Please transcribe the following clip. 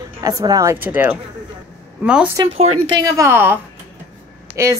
That's what I like to do. Most important thing of all is